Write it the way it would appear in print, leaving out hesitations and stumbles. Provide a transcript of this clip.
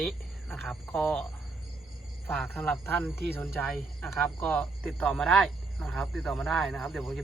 นี้นะครับ ก็ ฝากสำหรับท่านที่สนใจนะครับ ก็ติดต่อมาได้นะครับ ติดต่อมาได้นะครับ เดี๋ยวผมจะ